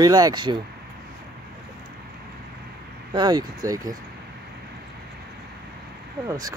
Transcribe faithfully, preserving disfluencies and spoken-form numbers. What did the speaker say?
Relax you. Now you can take it. Oh, that's